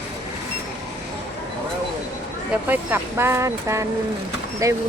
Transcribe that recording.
เดี๋ยวค่อยกลับบ้านกัน ได้วุ้น